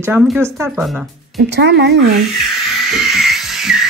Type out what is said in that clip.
Camı göster bana. Tamam anne.